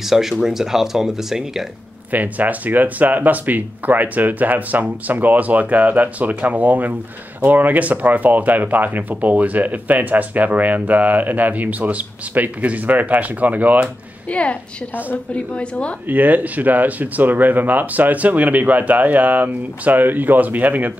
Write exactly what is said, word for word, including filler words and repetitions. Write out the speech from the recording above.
Social rooms at halftime of the senior game. Fantastic. That's uh, must be great to, to have some, some guys like uh, that sort of come along. And Lauren, I guess the profile of David Parkin in football is uh, fantastic to have around uh, and have him sort of speak, because he's a very passionate kind of guy. Yeah, should help the footy boys a lot. Yeah, should uh, should sort of rev them up. So it's certainly going to be a great day. Um, so you guys will be having a,